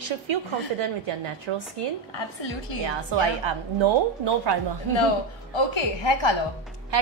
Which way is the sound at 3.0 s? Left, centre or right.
Right.